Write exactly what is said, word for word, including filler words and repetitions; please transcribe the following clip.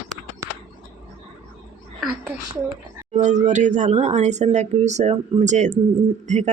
आता दिवसभर हे झालं आणि संध्याकाळी स- म्हणजे हे.